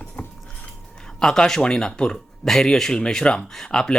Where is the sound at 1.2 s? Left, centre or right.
Centre.